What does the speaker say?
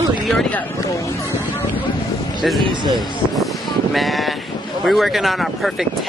You already got gold. Jesus. Man, we're working on our perfect